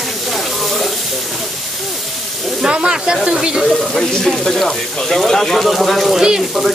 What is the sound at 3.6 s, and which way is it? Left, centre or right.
Speech, centre.